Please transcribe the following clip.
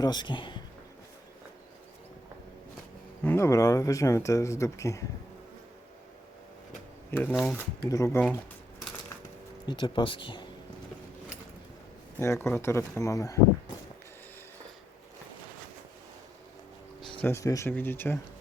Obrazki. No dobra, ale weźmiemy te zdóbki. Jedną, drugą i te paski. I akurat torebkę mamy. Co tu jeszcze widzicie?